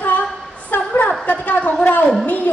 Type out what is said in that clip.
สำหรับกติกาของเรามีอยู่